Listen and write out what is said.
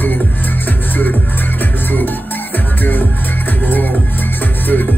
Sexy, chicken soup, walking to the room, sexy.